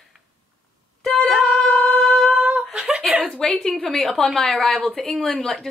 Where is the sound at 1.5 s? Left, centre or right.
Centre.